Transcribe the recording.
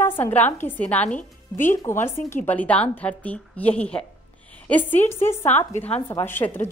संग्राम के सेनानी वीर कुंवर सिंह की बलिदान धरती यही है। इस सीट से 7 विधानसभा क्षेत्र।